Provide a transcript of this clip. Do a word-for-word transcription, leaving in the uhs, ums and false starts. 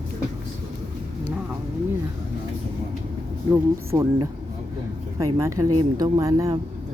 หนาวแล้วเนี่ย ลมฝนเด้อ ไผมาทะเลมันต้องมาหน้า